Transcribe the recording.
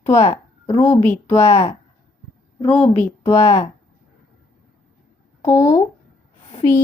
துவ ரூபித்வ ரூபித்வ. கு.